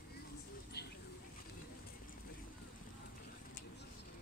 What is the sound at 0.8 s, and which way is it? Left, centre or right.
Bird, left.